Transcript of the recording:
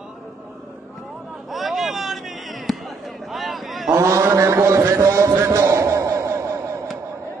अवान बिल्कुल फिट हो, फिट हो।